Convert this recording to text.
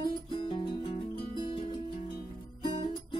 (no speech)